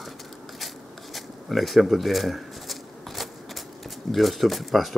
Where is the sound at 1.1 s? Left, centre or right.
Centre.